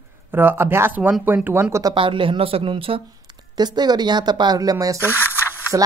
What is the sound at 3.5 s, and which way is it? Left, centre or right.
Speech, right.